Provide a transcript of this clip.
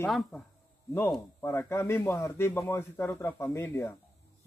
Pampa. No, para acá mismo a Jardín vamos a visitar otra familia.